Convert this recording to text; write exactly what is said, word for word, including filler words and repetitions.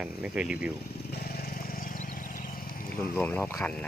ไม่เคยรีวิว รวมๆรอบคันนะ